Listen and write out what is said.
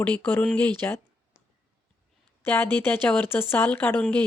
फोडी करून घ्यायच्यात. त्याआधी त्याच्यावरचं साल काढून घ्यायचं.